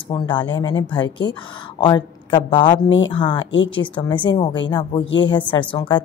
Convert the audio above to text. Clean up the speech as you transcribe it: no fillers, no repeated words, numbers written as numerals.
Spoon डाले हैं मैंने भर के। और कबाब में हाँ एक चीज़ तो मिसिंग हो गई ना, वो ये है सरसों का।